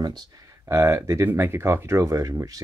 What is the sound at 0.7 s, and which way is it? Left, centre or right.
Speech, right.